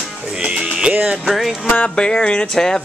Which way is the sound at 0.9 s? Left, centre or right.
Right.